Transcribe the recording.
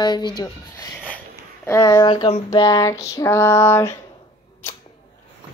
Video. And welcome back here.